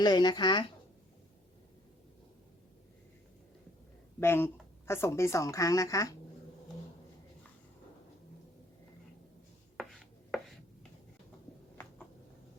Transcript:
เลยนะคะ แบ่งผสมเป็น2ครั้งนะคะ